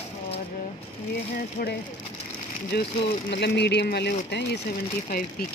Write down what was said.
और ये हैं थोड़े जो सो मतलब मीडियम वाले होते हैं, ये 75p।